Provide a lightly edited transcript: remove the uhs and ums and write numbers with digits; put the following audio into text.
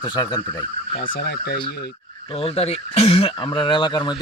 তুষারকান্তি রায়। তাছাড়া একটা ইয়ে টহলদারি আমরা এলাকার মধ্যে।